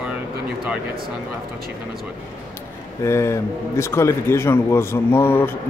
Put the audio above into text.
The new targets and we have to achieve them as well. This qualification was more